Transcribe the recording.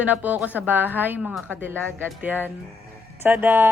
Na po ako sa bahay, mga kadilag, at yan. Tada!